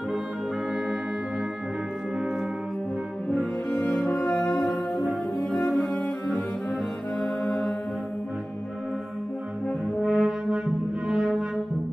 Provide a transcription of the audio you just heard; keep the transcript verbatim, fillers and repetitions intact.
(no speech)